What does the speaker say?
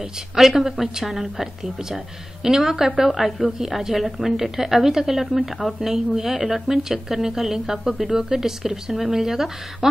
Welcome back my channel Bharatiya Bazaar. Unimar Capital IPO की आज allotment date है। अभी तक अलॉटमेंट आउट नहीं हुई है। अलॉटमेंट चेक करने का लिंक आपको वीडियो के डिस्क्रिप्शन में मिल जाएगा।